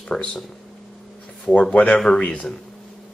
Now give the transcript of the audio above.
Person for whatever reason.